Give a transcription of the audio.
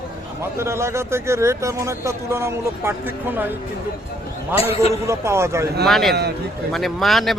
আমাদের এলাকা থেকে রেট এমন একটা তুলনামূলক পার্থক্য নাই, কিন্তু মানের গরুগুলো পাওয়া যায়। মানের মানে মান।